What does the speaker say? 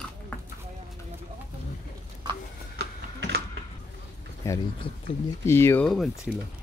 Nyari iyo, mansila.